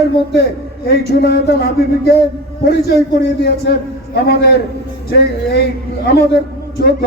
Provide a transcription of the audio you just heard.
মধ্যে এই জুনায়েদ আল হাবিবীকে পরিচয় করিয়ে দিয়েছেন আমাদের যে এই আমাদের।